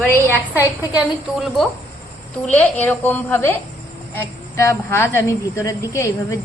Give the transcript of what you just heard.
এবার এই এক সাইড থেকে আমি তুলবো, তুলে এরকম ভাবে একটা ভাঁজ আমি ভিতরের দিকে এইভাবে।